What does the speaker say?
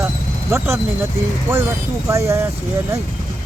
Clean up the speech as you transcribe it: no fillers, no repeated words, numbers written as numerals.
ગટરની નથી, કોઈ વસ્તુ કાંઈ અહીંયા છે નહીં.